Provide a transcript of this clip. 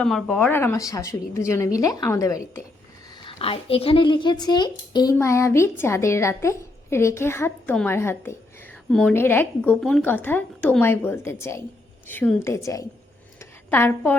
আমার বর আর আমার শাশুড়ি দুজনে মিলে আমাদের বাড়িতে। আর এখানে লিখেছে, এই মায়াবী চাঁদের রাতে রেখে হাত তোমার হাতে, মনের এক গোপন কথা তোমায় বলতে চাই, শুনতে চাই। তারপর।